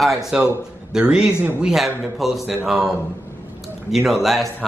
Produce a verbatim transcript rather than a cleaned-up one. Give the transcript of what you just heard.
All right, so the reason we haven't been posting, um, you know, last time.